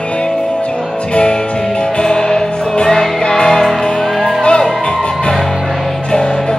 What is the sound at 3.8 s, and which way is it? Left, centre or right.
Music, left.